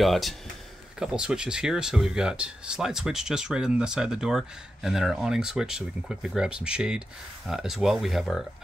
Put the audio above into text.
Got a couple switches here. So we've got slide switch just right on the side of the door, and then our awning switch so we can quickly grab some shade. As well, we have our